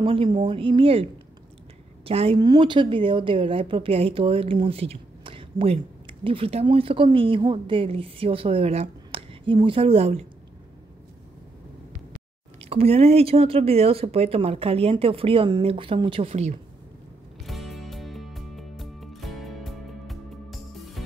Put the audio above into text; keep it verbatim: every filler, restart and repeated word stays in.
Limón y miel. Ya hay muchos videos de verdad de propiedades y todo el limoncillo. Bueno, disfrutamos esto con mi hijo, delicioso de verdad y muy saludable. Como ya les he dicho en otros videos, se puede tomar caliente o frío. A mí me gusta mucho frío.